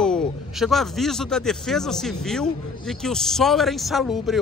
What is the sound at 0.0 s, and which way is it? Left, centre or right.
A man's voice, centre.